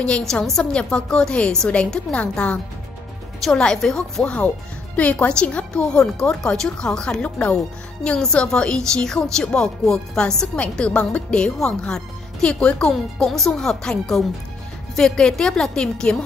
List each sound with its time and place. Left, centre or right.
0.2 s speech: centre
3.4 s speech: centre
12.9 s speech: centre